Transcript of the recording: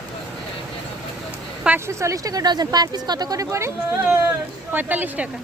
540 টাকা dozen. Per piece কত করে পড়ে? 45 টাকা।